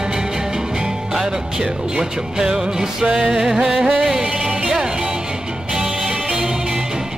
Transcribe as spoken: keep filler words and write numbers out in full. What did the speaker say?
I don't care what your parents say. Yeah.